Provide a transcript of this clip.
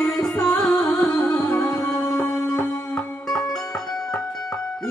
ऐसा।